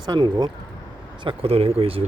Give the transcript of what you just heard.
싸는 거 싹 걷어낸 거예요, 지금.